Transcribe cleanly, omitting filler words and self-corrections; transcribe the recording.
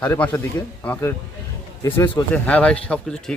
5:30টার দিকে আমাকে SMS করছে, হ্যাঁ ভাই সব কিছু ঠিক।